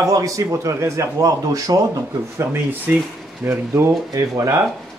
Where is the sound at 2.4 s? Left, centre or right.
Right.